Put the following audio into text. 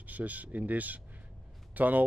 In this tunnel.